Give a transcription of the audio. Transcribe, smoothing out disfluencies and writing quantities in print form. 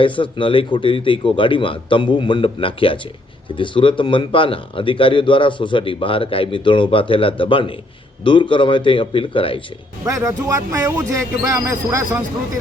Licence ન લઈ ખોટી રીતે ઇકો ગાડીમાં તંબુ મંડપ નાખ્યા છે. જેથી સુરત મનપાના અધિકારીઓ દ્વારા સોસાયટી બહાર કાયમી ધોરણે ઊભા થયેલા દબાણને દૂર કરવામાં તે અપીલ કરાઈ છે. ભાઈ, રજૂઆતમાં એવું છે કે ભાઈ, અમે સુડા સંસ્કૃતિ.